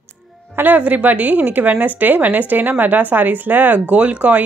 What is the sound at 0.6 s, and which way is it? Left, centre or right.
A woman's voice, right.